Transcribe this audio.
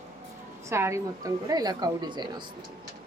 శారీ మొత్తం కూడా ఇలా కౌ డిజైన్ వస్తుంది.